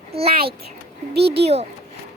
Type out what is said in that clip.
Like video.